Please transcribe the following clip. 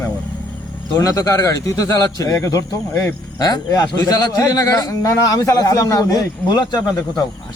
তোর না তো কার গাড়ি? তুই তো চালাচ্ছিলি। একে ধরতো এই। হ্যাঁ, তুই চালাচ্ছিলি না গাড়ি? না না, আমি চালাচ্ছিলাম না, ভুল হচ্ছে আপনাদের কোথাও।